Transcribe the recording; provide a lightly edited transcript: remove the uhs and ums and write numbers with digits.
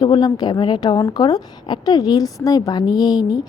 বললাম ক্যামেরাটা অন করো, একটা রিলস নয় বানিয়েই নি।